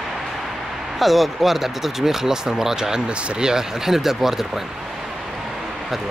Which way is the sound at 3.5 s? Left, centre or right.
Centre.